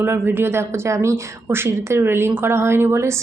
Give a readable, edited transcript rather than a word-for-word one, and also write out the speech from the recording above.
Video দেখো যে আমি ও সিঁড়িতে রেলিং করা হয়নি বলে।